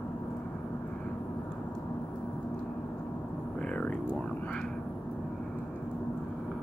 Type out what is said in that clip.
Very warm.